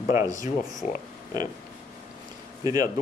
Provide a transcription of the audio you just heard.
Brasil afora, né? Vereador.